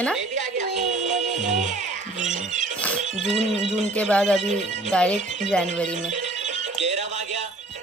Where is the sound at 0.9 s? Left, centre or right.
Centre.